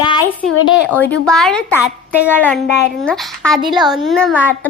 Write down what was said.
Guys, ഇവിടെ ഒരുപാട് തത്തകളുണ്ടായിരുന്നു. അതിലൊന്ന് മാത്രം.